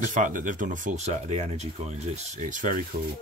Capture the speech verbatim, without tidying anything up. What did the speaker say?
The fact that they've done a full set of the energy coins, it's it's very cool.